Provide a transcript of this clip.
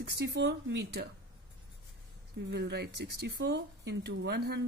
64 meter. We will write 64 into 100.